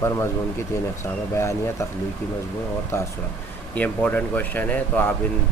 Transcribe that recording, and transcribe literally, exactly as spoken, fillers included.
पर मजमून की तीन अक़साम है, बयानिया, तख्लीकी मजमून और तास्सुरात। ये इंपॉर्टेंट क्वेश्चन है, तो आप इन।